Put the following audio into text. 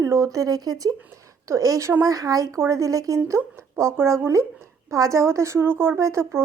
লোতে রেখেছি। তো এই সময় হাই করে দিলে কিন্তু পকোড়াগুলি ভাজা হতে শুরু করবে। তো।